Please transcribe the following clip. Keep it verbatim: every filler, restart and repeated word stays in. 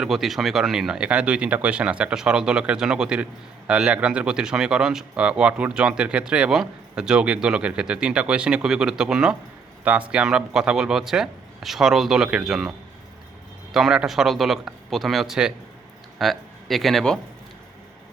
গতির সমীকরণ নির্ণয়। এখানে দুই তিনটা কোয়েশ্চেন আছে, একটা সরল দোলকের জন্য গতির ল্যাগ্রাঞ্জের গতির সমীকরণ, ওয়াটউড যন্ত্রের ক্ষেত্রে এবং যৌগিক দোলকের ক্ষেত্রে। তিনটা কোয়েশ্চেনই খুবই গুরুত্বপূর্ণ। তো আজকে আমরা কথা বলবো হচ্ছে সরল দোলকের জন্য। তো আমরা একটা সরল দোলক প্রথমে হচ্ছে এঁকে নেব।